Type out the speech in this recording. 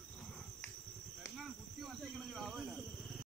എങ്ങനെ കുത്തി മറിച്ചിരിക്കണമെങ്കിൽ ആവില്ല.